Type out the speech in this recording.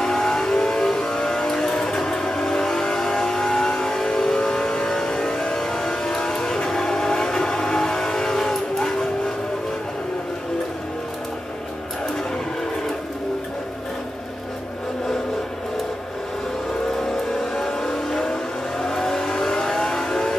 (no speech)